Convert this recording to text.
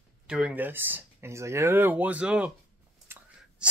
Doing this, and he's like, yeah, what's up?